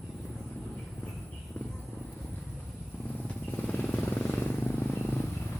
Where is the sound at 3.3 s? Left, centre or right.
Left.